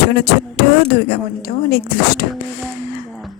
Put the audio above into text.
ছোট্ট দুর্গামণিটা অনেক দুষ্ট।